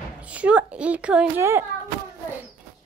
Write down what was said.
Şu ilk önce.